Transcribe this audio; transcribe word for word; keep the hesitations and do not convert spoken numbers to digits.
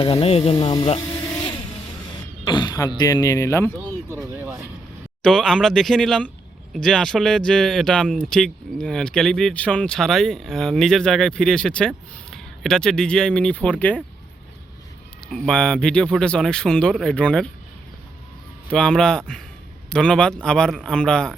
জায়গা নেই, এই জন্য আমরা হাত দিয়ে নিয়ে নিলাম। তো আমরা দেখে নিলাম যে আসলে যে এটা ঠিক ক্যালিব্রেশন ছাড়াই আহ, নিজের জায়গায় ফিরে এসেছে। এটা হচ্ছে DJI mini four কে। বা ভিডিও ফুটেজ অনেক সুন্দর এই ড্রোনের। তো আমরা ধন্যবাদ, আবার আমরা।